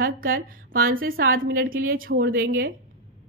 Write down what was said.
ढककर 5 से 7 मिनट के लिए छोड़ देंगे।